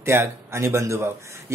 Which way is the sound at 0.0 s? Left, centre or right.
Right.